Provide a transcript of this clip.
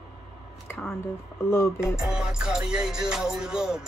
Kind of, a little bit. On my Cartier, just hold it up.